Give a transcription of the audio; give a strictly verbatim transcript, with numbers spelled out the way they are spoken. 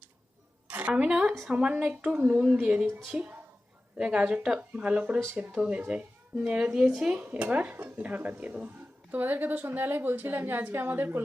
আমি না সামান্য একটু নুন দিয়ে দিচ্ছি, গাজরটা ভালো করে সেদ্ধ হয়ে যায়। নেড়ে দিয়েছি, এবার ঢাকা দিয়ে দেবো। তোমাদেরকে তো সন্ধ্যাবেলায় বলছিলাম যে আজকে আমাদের।